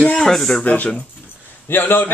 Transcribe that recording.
Predator vision. Yeah, no.